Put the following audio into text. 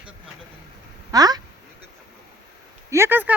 हा, एकच का?